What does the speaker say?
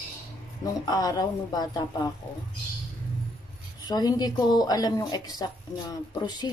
Nung araw, nung bata pa ako. So, hindi ko alam yung exact na procedure.